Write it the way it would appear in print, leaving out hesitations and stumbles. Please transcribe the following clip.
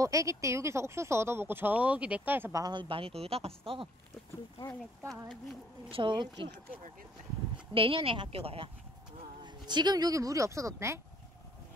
애기 때 여기서 옥수수 얻어먹고 저기 냇가에서 많이 놀다 갔어. 진짜 내가 어디? 저기. 내년에 학교 가요. 지금 여기 물이 없어졌네.